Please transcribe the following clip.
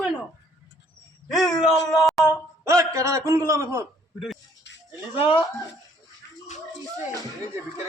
ইল্লাল্লাহ। এই কেডা কোন গুলাম এখন? এলিজা, এই যে ভিতরে।